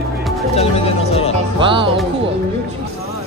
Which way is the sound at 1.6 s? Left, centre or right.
Centre.